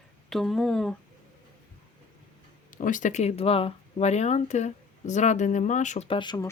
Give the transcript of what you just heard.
Тому ось таких два варіанти. Зради нема, що в першому,